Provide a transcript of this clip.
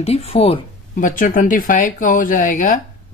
24। बच्चों 25 का हो जाएगा।